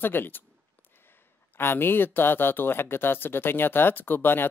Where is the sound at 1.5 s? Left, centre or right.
Left.